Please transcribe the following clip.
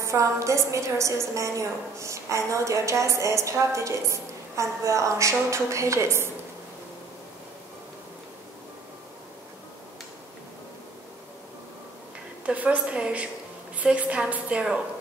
From this meter's user manual, I know the address is 12 digits and will unshow 2 pages. The first page, 6 times 0.